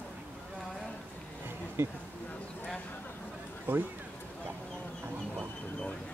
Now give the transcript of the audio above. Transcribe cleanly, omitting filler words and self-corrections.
Oi.